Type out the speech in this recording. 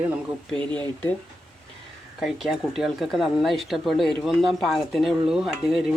നമുക്ക് ഉപ്പേരിയായിട്ട് കഴിക്കാം. കുട്ടികൾക്കൊക്കെ നന്നായി ഇഷ്ടപ്പെടും. എരിവൊന്നും പാകത്തിനേ ഉള്ളൂ, അധികം എരിവ്.